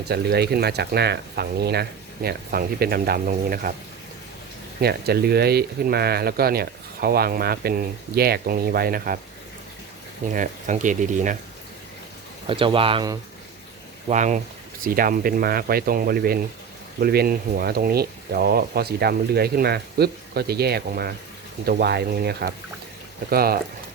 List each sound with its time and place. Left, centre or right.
0.1 s speech: right
4.8 s speech: right
10.3 s speech: right
12.5 s speech: right
14.1 s speech: right